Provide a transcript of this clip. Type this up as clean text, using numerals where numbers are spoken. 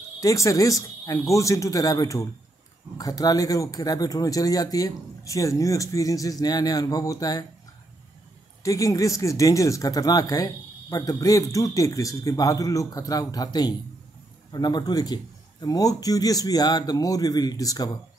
Takes a risk and goes into the rabbit hole. खतरा लेकर वो रैबिट hole में चली जाती है। She has new experiences, नया नया अनुभव होता है। Taking risk is dangerous, खतरनाक है, but the brave do take risk, लेकिन बहादुर लोग खतरा उठाते ही हैं। और नंबर 2 देखिए, the more curious we are the more we will discover.